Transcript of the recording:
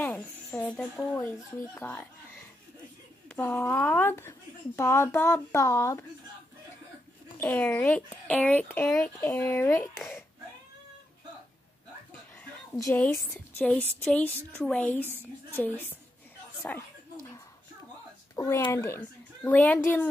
And for the boys, we got Bob, Bob, Bob, Bob, Eric, Eric, Eric, Eric, Jace, Jace, Jace, Jace, Jace, sorry, Landon, Landon.